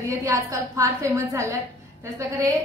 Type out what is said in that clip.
शर्यती आजकाल फार फेमस झाल्यात. त्याचप्रकारे.